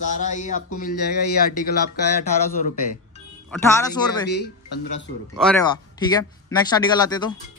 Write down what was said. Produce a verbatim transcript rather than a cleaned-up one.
सारा ये आपको मिल जाएगा। ये आर्टिकल आपका है अठारह सौ रुपये, अठारह सौ रुपये, पंद्रह सौ रुपये। अरे वाह, ठीक है। नेक्स्ट आर्टिकल आते तो।